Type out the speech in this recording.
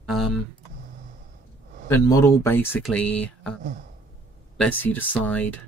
FenModel basically lets you decide